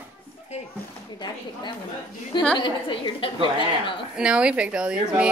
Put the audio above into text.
Hey, your dad picked that one out. Huh? So your dad picked that one out. No, we picked all these. Me.